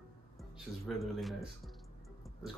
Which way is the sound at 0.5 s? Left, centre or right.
Centre.